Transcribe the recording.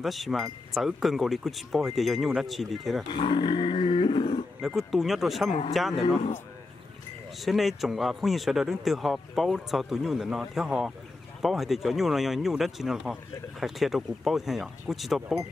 Tab sis mas txawv kawg nkaus li kuj tsis paub hais tias yog nyuj dab tsi li thiab na. Lawv kuj tu nyob rau sab Moos Cab ntawm no. Seb nej tsoom phooj ywg sawv daws leej twg ho paub txog tus nyuj ntawm no thiab ho paub hais tias cov nyuj no yog nyuj dab tsi no los hais qhia rau kuv paub thiab yom, kuj tsis tau paub.